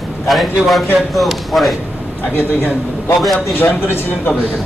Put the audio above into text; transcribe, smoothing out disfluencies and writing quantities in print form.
Currently work here তো পরে, আগে তো এখানে কবে আপনি জয়েন করেছিলেন, কবে এখানে?